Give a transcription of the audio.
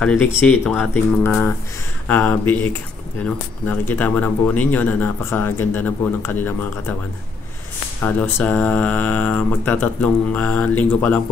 Kaliliksi itong ating mga biik. Ano? Nakikita mo na po ninyo na napakaganda na po ng kanilang mga katawan. Halos magtatatlong linggo pa lang po.